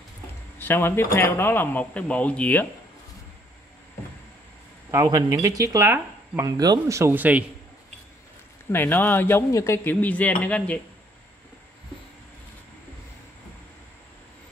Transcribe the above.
Sản phẩm tiếp theo đó là một cái bộ dĩa tạo hình những cái chiếc lá bằng gốm xù xì. Cái này nó giống như cái kiểu bizen nha các anh chị.